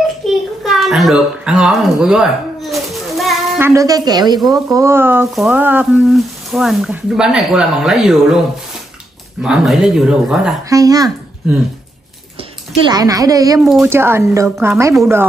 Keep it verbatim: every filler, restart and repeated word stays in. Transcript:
Ăn được, ăn ngon không cô chú ơi. Ăn được cái kẹo gì của của của của anh kìa. Cái bánh này cô làm bằng lá dừa luôn. Mà ở Mỹ lá dừa đâu có ta. Hay ha. Ừ. Với lại nãy đi mua cho anh được mấy bộ đồ.